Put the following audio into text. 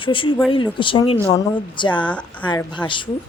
শ্বশুরবাড়ির লোকের সঙ্গে ননদ, জা আর ভাসুর।